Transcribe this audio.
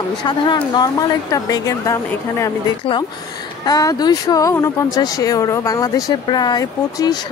সাধারণ নর্মাল একটা ব্যাগের দাম এখানে আমি দেখলাম 249 ইউরো, বাংলাদেশে প্রায় 25।